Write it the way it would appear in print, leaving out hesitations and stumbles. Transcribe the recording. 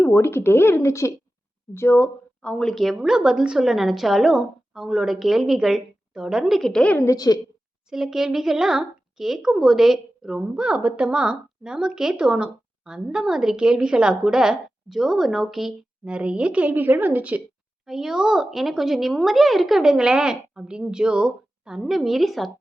ஓடிக்கிட்டே இருந்துச்சு. ஜோ அவங்களுக்கு எவ்வளோ பதில் சொல்ல நினச்சாலும் அவங்களோட கேள்விகள் தொடர்ந்துக்கிட்டே இருந்துச்சு. சில கேள்விகள்லாம் கேட்கும்போதே ரொம்ப அபத்தமாக நமக்கே தோணும். அந்த மாதிரி கேள்விகளாக கூட ஜோவை நோக்கி நிறைய கேள்விகள் வந்துச்சு. ஐயோ, எனக்கு கொஞ்சம் நிம்மதியாக இருக்க விடுங்களேன் அப்படின்னு ஜோ தன்னை மீறி.